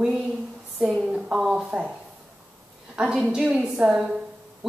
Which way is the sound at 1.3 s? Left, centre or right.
Right.